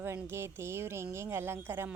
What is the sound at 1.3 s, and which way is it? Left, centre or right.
Speech, right.